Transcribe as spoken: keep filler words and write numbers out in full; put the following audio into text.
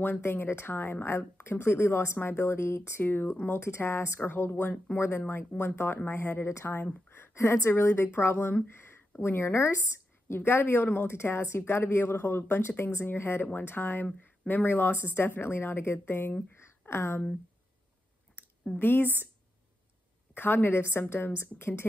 One thing at a time. I completely lost my ability to multitask or hold one more than like one thought in my head at a time. That's a really big problem when you're a nurse. You've got to be able to multitask. You've got to be able to hold a bunch of things in your head at one time. Memory loss is definitely not a good thing. Um, these cognitive symptoms continue.